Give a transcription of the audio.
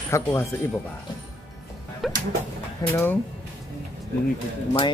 갖고 가서 입어봐. Hello. My.